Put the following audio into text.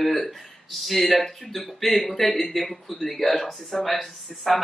J'ai l'habitude de couper les bretelles et de les recoudre, les gars. Genre, c'est ça ma vie, c'est ça.